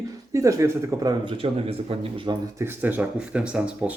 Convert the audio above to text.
I też wiercę tylko prawym wrzecionem, więc dokładnie używam tych sterzaków w ten sam sposób.